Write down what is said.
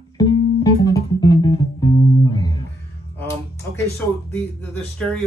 Okay, so the stereo